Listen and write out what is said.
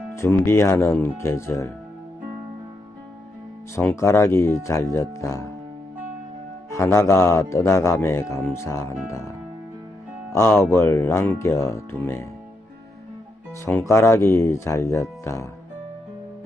준비하는 계절. 손가락이 잘렸다. 하나가 떠나감에 감사한다. 아홉을 남겨두매. 손가락이 잘렸다.